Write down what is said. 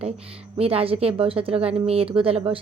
మీ రాజకీయ భవిష్యత్తులో కానీ మీ ఎదుగుదల భవిష్యత్తు.